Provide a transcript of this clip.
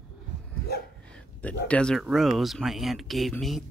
The desert rose my aunt gave me.